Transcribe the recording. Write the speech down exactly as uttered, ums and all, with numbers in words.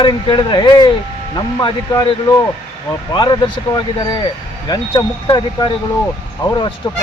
ಹಿಂಗೆ ಕೇಳಿದ್ರೆ, ಏ ನಮ್ಮ ಅಧಿಕಾರಿಗಳು ಪಾರದರ್ಶಕವಾಗಿದ್ದಾರೆ, ಲಂಚ ಮುಕ್ತ ಅಧಿಕಾರಿಗಳು, ಅವರು ಅಷ್ಟು.